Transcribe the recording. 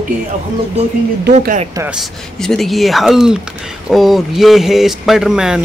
Okay, अब हम लोग देखेंगे दो कैरेक्टर्स। इसमें देखिए हल्क और ये है स्पाइडरमैन।